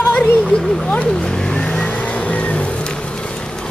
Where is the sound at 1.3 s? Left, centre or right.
Centre.